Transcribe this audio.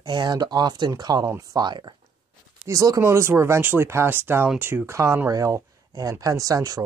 And often caught on fire. These locomotives were eventually passed down to Conrail and Penn Central.